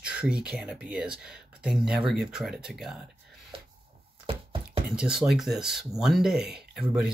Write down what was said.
tree canopy is, but they never give credit to God. And just like this, one day, everybody's